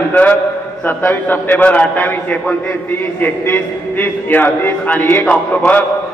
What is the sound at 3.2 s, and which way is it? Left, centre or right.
A man's voice, left.